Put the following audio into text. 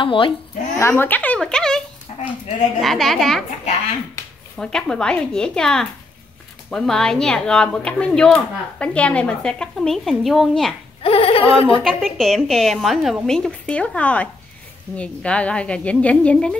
Muội. Rồi muội cắt đi, muội cắt đi. Đã. Muội cắt, muội bỏ vô dĩa cho. Muội mời nha. Rồi muội cắt miếng vuông. Bánh kem này mình sẽ cắt cái miếng thành vuông nha. Ôi muội cắt tiết kiệm kìa, mỗi người một miếng chút xíu thôi. Rồi rồi rồi, dính dính dính đến.